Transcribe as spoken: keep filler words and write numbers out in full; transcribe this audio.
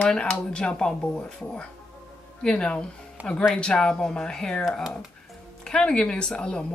One I would jump on board for. You know, a great job on my hair of kind of giving this a little more.